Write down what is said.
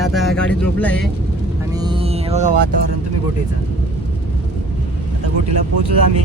आता गाडी झोपला आहे आणि हे बघा वातावरण तुम्ही गोटीचं. आता गोटीला पोहोचू आम्ही.